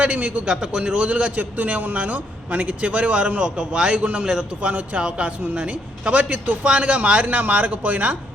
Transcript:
మీకు గత కొన్ని రోజులుగా చెప్తూనే ఉన్నాను, మనకి చివరి వారంలో ఒక వాయుగుండం లేదా తుఫాన్ వచ్చే అవకాశం ఉందని. కాబట్టి తుఫానుగా మారినా మారకపోయినా